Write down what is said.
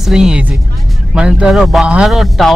ହିଁ ହେଇଛି, ମାନେ ତାର ବାହାର।